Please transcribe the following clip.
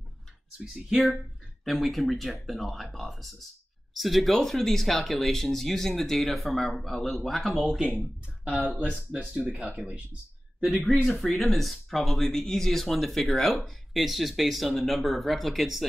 as we see here, then we can reject the null hypothesis. So to go through these calculations using the data from our little Whac-A-Mole game, let's do the calculations. The degrees of freedom is probably the easiest one to figure out. It's just based on the number of replicates.